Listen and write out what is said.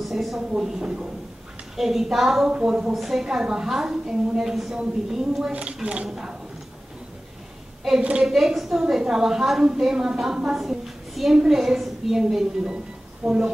Proceso Político, editado por José Carbajal en una edición bilingüe y anotada. El pretexto de trabajar un tema tan pasional siempre es bienvenido, por lo